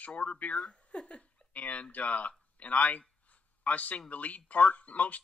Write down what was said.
Shorter beard, and I sing the lead part most.